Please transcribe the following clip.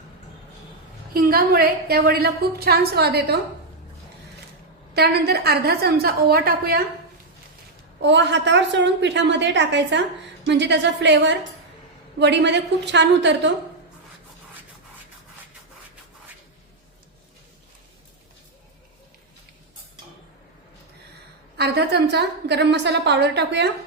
हिंगामुळे या वडीला खूप छान स्वाद येतो. त्यानंतर अर्धा चमचा ओवा टाकूया. ओवा हातावर चोळून पिठामध्ये टाकायचा, म्हणजे त्याचा फ्लेवर वडीमध्ये खूप छान उतरतो. अर्धा चमचा गरम मसाला पावडर टाकूया.